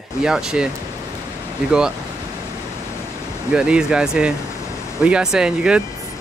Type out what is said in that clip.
We out here. You got these guys here. What you guys saying? You good?